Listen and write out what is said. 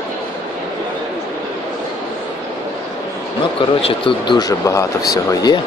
Ну, коротше, тут дуже багато всього є.